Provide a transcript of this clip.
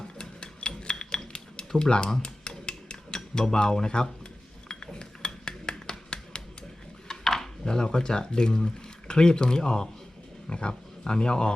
ทุบหลัง เบาๆนะครับ แล้วเราก็จะดึงครีบตรงนี้ออก นะครับเอานี้เอาออก